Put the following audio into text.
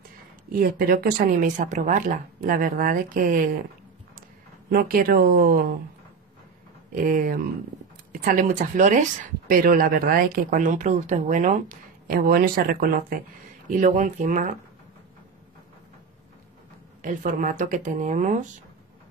Y espero que os animéis a probarla. La verdad es que no quiero echarle muchas flores, pero la verdad es que cuando un producto es bueno, es bueno y se reconoce. Y luego encima el formato que tenemos.